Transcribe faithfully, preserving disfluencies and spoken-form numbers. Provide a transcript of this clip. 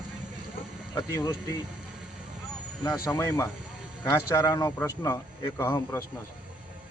અતિવૃષ્ટિના સમયમાં ઘાસચારાનો પ્રશ્ન એક અહમ પ્રશ્ન છે.